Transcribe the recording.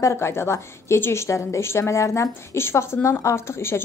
Qaydada gecə işlərində işləmələrinə, iş vaxtından artıq işə.